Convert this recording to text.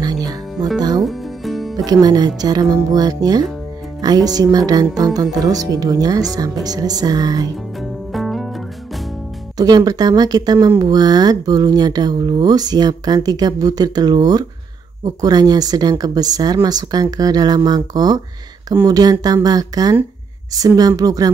Mau tahu bagaimana cara membuatnya? Ayo simak dan tonton terus videonya sampai selesai. Untuk yang pertama kita membuat bolunya dahulu. Siapkan 3 butir telur, ukurannya sedang ke besar, masukkan ke dalam mangkok. Kemudian tambahkan 90 gram.